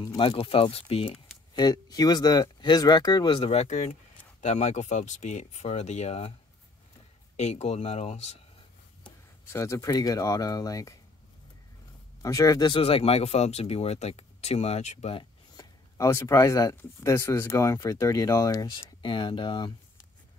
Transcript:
Michael Phelps beat. His record was the record that Michael Phelps beat for the 8 gold medals. So it's a pretty good auto. Like, I'm sure if this was like Michael Phelps, it'd be worth like too much, but I was surprised that this was going for $30, and